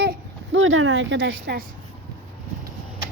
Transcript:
Buradan arkadaşlar.